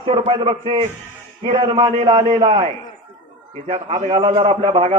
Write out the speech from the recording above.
रुपयाचं बक्षीस किरण मानेला आलेला आहे. याच्यात हात घाला जर आपल्या भागात.